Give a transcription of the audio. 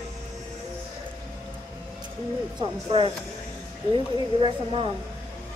You need something fresh. You can eat the rest of mine.